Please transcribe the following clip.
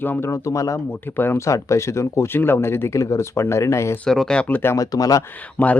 किंवा मित्रांनो, तुम्हाला मोठे भरमसाठ पैसे देऊन कोचिंग लावण्याची देखील गरज पडणारी नाही. हे सर्व काही आपलं त्यामध्ये तुम्हाला मार्ग.